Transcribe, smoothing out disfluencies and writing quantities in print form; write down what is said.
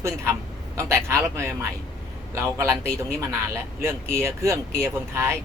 เพิ่งทำตั้งแต่ค้ารถมาใหม่ๆเราการันตีตรงนี้มานานแล้ว เรื่องเกียร์เครื่องเกียร์เฟืองท้าย